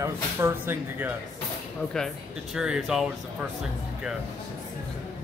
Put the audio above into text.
That was the first thing to go. Okay. The cherry is always the first thing to go.